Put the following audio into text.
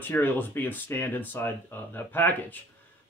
Material is being scanned inside that package.